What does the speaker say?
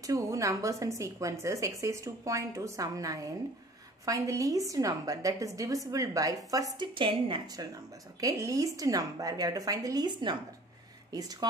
2 numbers and sequences, exercise 2.2, sum 9. Find the least number that is divisible by first 10 natural numbers. Okay, least number, we have to find the least number. Least